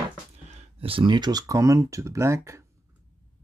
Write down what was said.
There's the neutrals common to the black.